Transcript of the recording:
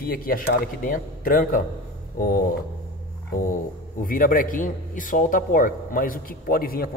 Aqui a chave aqui dentro, tranca o virabrequim e solta a porca. Mas o que pode vir a